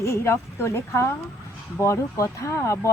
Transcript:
এই রক্ত লেখা বড় কথা।